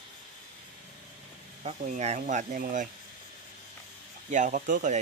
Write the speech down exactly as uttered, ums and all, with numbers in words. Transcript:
Phát nguyên ngày không mệt nha mọi người. Giờ phát cước rồi.